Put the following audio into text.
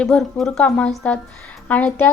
भरपूर कामं असतात आणि त्या.